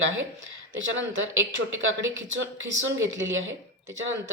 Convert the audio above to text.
आहे. त्याच्यानंतर एक छोटी काकडी खिसून घेतलेली आहे. त्याच्यानंतर.